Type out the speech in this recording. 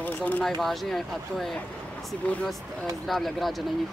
Za ono najvažnije, a to je sigurnost zdravlja građana i njihovih.